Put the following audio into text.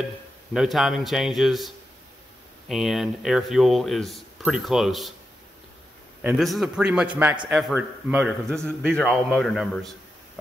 No timing changes, and air fuel is pretty close. And this is a pretty much max effort motor, because these are all motor numbers.